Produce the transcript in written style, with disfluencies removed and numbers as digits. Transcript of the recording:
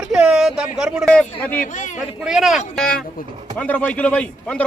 गरबुड प्रदीप, प्रदीप पुढे ये ना. 15 रुपये किलो बाई, 15.